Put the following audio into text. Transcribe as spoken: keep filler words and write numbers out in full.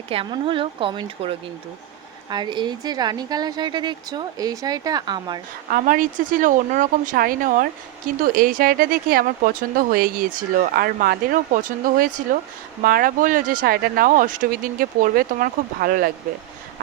কেমন হলো কমেন্ট করো কিন্তু। আর এই যে রানী কালার শাড়িটা দেখছো, এই শাড়িটা আমার। আমার ইচ্ছে ছিল অন্যরকম শাড়ি নেওয়ার, কিন্তু এই শাড়িটা দেখে আমার পছন্দ হয়ে গিয়েছিল আর মাদেরও পছন্দ হয়েছিল। মারা বললো যে শাড়িটা নাও, অষ্টমীর দিনকে পরবে, তোমার খুব ভালো লাগবে।